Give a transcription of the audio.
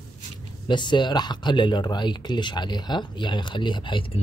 بس راح أقلل الري كلش عليها، يعني أخليها بحيث.